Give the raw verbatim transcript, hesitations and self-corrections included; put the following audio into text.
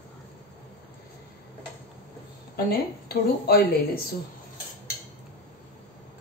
અને થોડું ઓઇલ લઈ લઈશું.